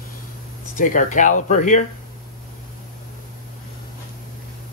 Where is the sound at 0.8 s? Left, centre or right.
Left.